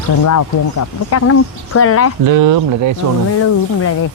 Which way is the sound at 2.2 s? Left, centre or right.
Right.